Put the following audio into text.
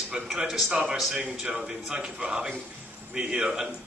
But can I just start by saying, Geraldine, thank you for having me here. And